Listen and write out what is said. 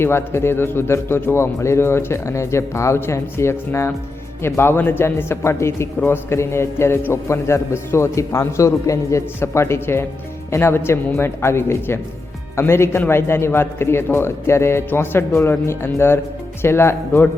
વાત કરીએ તો સુધરતો જોવા મળી રહ્યો છે અને જે ભાવ છે એમસીએક્સના એ 52,000ની સપાટીથી ક્રોસ કરીને અત્યારે 54,200થી 500 રૂપિયાની જે સપાટી છે એના વચ્ચે મુવમેન્ટ આવી ગઈ છે. અમેરિકન વાયદાની વાત કરીએ તો અત્યારે 64 ડોલરની અંદર છેલ્લા દોઢ.